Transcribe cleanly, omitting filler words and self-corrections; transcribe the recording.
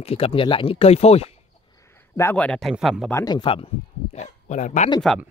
Chỉ cập nhật lại những cây phôi đã gọi là thành phẩm và bán thành phẩm. Đấy, gọi là bán thành phẩm.